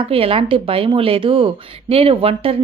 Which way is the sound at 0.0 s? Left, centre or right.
Right.